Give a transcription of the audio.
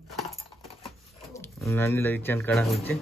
ନାନୀ ଲାଗି ଚେନ୍ କାଢ଼ା ହଉଛେ।